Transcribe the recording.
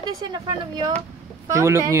This in the front of your phone. He will look new.